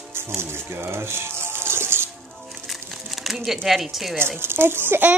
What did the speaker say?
Oh my gosh. You can get Daddy too, Ellie. It's